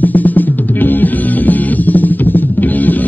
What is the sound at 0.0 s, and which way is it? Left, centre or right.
Music, left.